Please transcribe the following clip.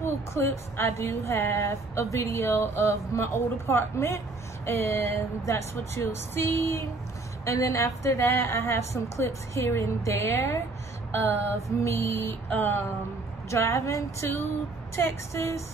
Clips, I do have a video of my old apartment, and that's what you'll see. And then after that, I have some clips here and there of me driving to Texas.